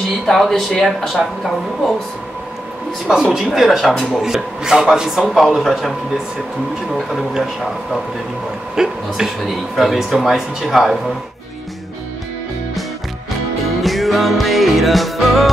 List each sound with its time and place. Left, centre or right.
0.3 s speech: centre
3.1 s speech: centre
4.2 s a man's voice: centre
8.7 s speech: centre
13.8 s music: centre